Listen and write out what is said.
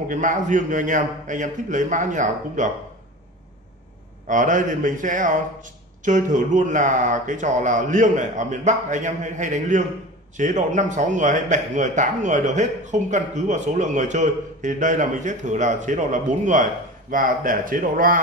Một cái mã riêng cho anh em, anh em thích lấy mã như nào cũng được. Ở đây thì mình sẽ chơi thử luôn là cái trò là liêng này. Ở miền Bắc anh em hay đánh liêng, chế độ 5 6 người hay 7 người, 8 người được hết, không căn cứ vào số lượng người chơi. Thì đây là mình sẽ thử là chế độ là 4 người và để chế độ loa.